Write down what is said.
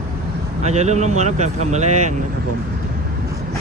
อาจจะเริ่มน้ำมวนน้ำกันคำมาแรงนะครับผม